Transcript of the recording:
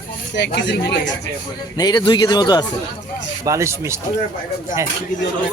1 কেজির উপরে। না, এটা 2 কেজি মতো আছে। বালিশ মিষ্টি। হ্যাঁ, 2 কেজি।